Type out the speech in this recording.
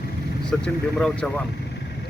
Sachin Bhimrao Chavan.